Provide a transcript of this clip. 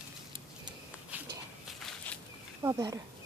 Okay. Well, better.